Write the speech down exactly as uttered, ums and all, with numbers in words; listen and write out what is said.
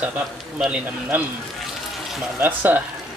Sarap, malinamnam, malasa.